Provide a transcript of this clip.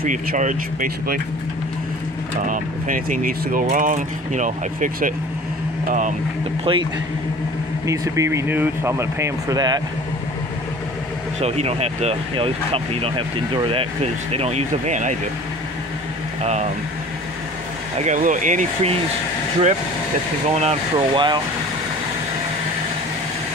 Free of charge, basically. If anything needs to go wrong, you know, I fix it. The plate needs to be renewed, so I'm going to pay him for that. So he don't have to, you know, his company don't have to endure that because they don't use the van, I do. I got a little antifreeze drip that's been going on for a while.